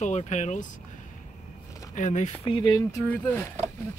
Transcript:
Solar panels, and they feed in through the